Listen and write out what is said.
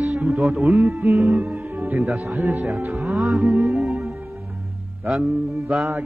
Du dort unten denn das alles ertragen? Dann sag